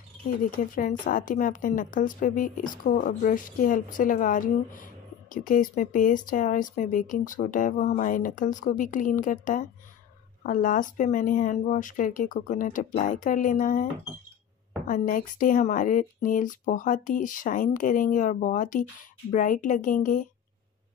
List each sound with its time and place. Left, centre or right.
0.4 s speech: left
14.9 s speech: left